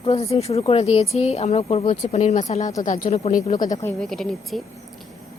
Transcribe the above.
Processing শুরু করে দিয়েছি। আমরা করবো হচ্ছে পনির মশলা। তো তার জন্য পনিরগুলোকে দেখো এইভাবে কেটে নিচ্ছি।